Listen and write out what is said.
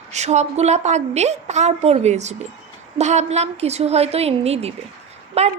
সবগুলা পাকবে তারপর বেচবে। ভাবলাম কিছু হয়তো এমনি দিবে, বাট।